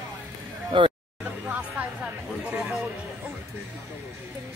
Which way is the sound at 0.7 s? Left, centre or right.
Right.